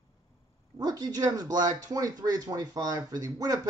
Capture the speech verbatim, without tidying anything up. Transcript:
Rookie Gems Black, twenty-three of twenty-five for the Winnipeg.